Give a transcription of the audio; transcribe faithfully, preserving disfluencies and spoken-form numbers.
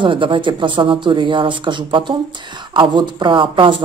Давайте про санаторий я расскажу потом. А вот про празднование.